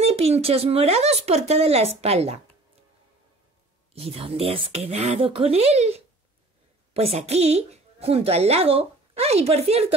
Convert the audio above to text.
Pinchos morados por toda la espalda. ¿Y dónde has quedado con él? Pues aquí, junto al lago. ¡Ay, por cierto!